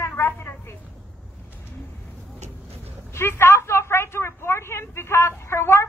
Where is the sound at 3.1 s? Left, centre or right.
Left.